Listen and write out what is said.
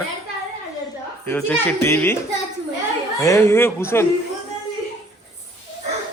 ఇది వచ్చేసి టీవీ. ఏ ఏ కూర్చోండి.